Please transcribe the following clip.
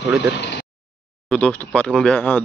थोड़ी देर। तो दोस्तों पार्क में भी आया।